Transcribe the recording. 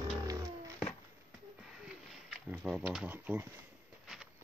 Bax, bax, bax bu.